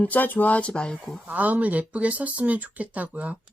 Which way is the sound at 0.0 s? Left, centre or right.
Left.